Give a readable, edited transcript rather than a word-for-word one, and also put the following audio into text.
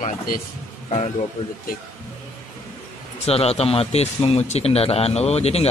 Otomatis karena 20 detik. Secara otomatis mengunci kendaraan. Oh, jadi nggak.